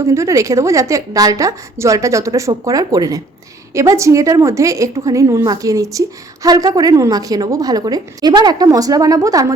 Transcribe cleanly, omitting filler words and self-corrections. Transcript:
কিন্তু এটা রেখে দেবো যাতে ডালটা জলটা যতটা সোপ করার করে নেয়। এবার ঝিঙেটার মধ্যে একটুখানি নুন মাখিয়ে নিচ্ছি, হালকা করে নুন মাখিয়ে নেবো ভালো করে। এবার একটা মশলা বানাবো, তার মধ্যে।